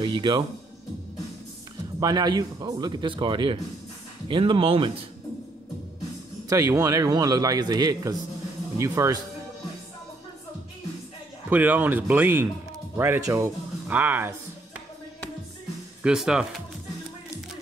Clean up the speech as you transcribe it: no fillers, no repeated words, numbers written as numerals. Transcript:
There you go. By now you, oh, look at this card here. In the moment. Tell you one, everyone look like it's a hit because when you first put it on, it's bling right at your eyes. Good stuff.